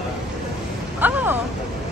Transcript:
Oh.